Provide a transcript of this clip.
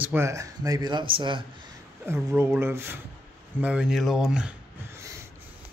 Wet. Maybe that's a rule of mowing your lawn.